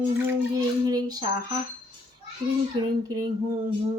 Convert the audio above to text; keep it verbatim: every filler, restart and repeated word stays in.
হুঁ ক্রিং ক্রিং সাহা। ক্রিং ক্রিং ক্রিং হুঁ হুঁ।